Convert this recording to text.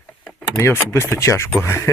Мені особисто тяжко.